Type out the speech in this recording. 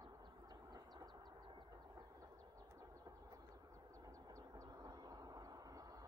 (no speech)